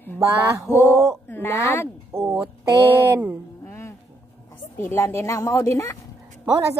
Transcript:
Baho nag-uten. Pastilan din ang mao din na. Mao na.